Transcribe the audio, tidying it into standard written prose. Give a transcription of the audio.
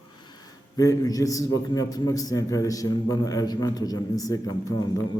Ve ücretsiz bakım yaptırmak isteyen kardeşlerim bana Ercüment Hocam Instagram kanalından